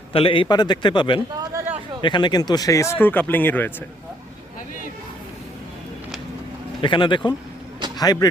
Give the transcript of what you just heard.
তাহলে এই পারে দেখতে পাবেন এখানে কিন্তু সেই স্ক্রু কাপলিংই রয়েছে। এখানে দেখুন হাইব্রিড।